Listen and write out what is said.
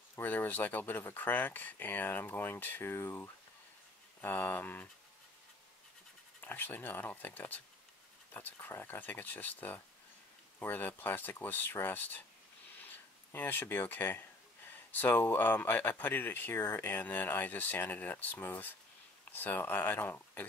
Where there was like a bit of a crack, and I'm going to, actually no, I don't think that's a crack. I think it's just where the plastic was stressed. Yeah, it should be okay. So I puttied it here, and then I just sanded it smooth. So I don't.